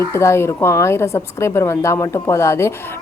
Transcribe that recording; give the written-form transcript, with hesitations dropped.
தான் இருக்கும். 1000 சப்ஸ்கிரைபர் வந்தால் மட்டும் போதாது.